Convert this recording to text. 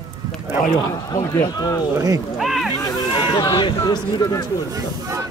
Ja joh, nog een keer. Eerste minuut dat scoren.